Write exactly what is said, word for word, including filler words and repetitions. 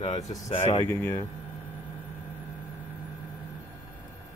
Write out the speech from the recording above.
No, it's just sagging. Sagging, yeah.